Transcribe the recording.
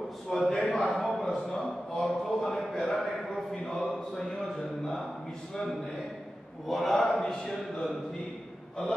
સ્વાધ્યાયનો આઠમો પ્રશ્ન, ઓર્થો અને પેરાનાઇટ્રોફિનોલ સંયોજનના મિશ્રણને વરાળ નિસ્યંદનથી અલગ.